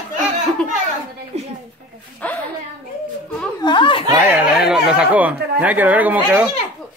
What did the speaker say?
Vaya, lo sacó. Ya quiero ver cómo quedó.